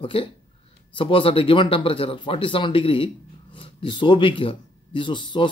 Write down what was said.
Okay. Suppose at a given temperature at 47 degree, this is so big, this was so